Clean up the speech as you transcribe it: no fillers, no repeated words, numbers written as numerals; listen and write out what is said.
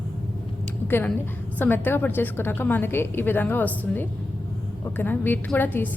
ఓకేనండి. సో మెత్తగా పొడి చేసుకున్నాక మనకి ఈ విధంగా వస్తుంది. ఓకేనా? వీటిని కూడా తీసి.